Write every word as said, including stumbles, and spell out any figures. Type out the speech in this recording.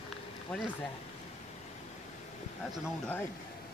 What is that? That's an old hydrant.